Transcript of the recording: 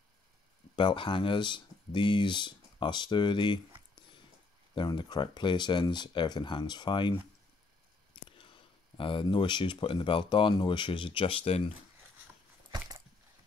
Belt hangers, these are sturdy, they're in the correct placings, everything hangs fine. No issues putting the belt on, no issues adjusting.